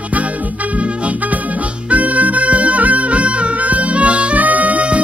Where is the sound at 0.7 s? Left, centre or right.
Right.